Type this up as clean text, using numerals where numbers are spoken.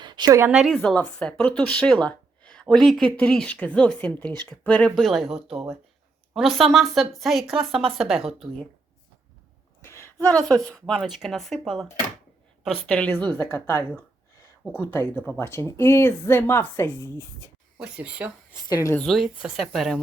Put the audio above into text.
Що я нарізала все, протушила, олійки трішки, зовсім трішки, перебила і готове. Воно ця ікра сама себе готує. Зараз ось в баночки насипала, простерилізую, закатаю, укутаю, до побачення. І зима все з'їсть. Ось і все, стерилізується, все перемило.